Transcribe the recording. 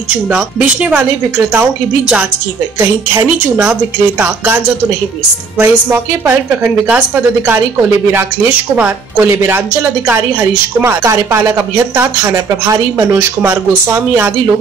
चूना बेचने वाले विक्रेताओं की भी जांच की गई, कहीं खैनी चूना विक्रेता गांजा तो नहीं बेचते। वहीं इस मौके पर प्रखंड विकास पदाधिकारी कोलेबिरा अखिलेश कुमार, कोलेबिरा अंचल अधिकारी हरीश कुमार, कार्यपालक अभियंता थाना प्रभारी मनोज कुमार गोस्वामी आदि लोग